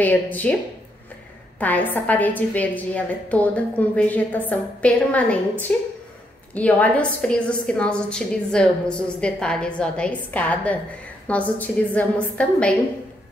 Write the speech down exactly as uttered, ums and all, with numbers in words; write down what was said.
Verde, tá? Essa parede verde, ela é toda com vegetação permanente. E olha os frisos que nós utilizamos, os detalhes, ó, da escada, nós utilizamos também.